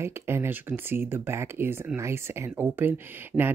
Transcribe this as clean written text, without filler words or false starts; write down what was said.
And as you can see, the back is nice and open. Now,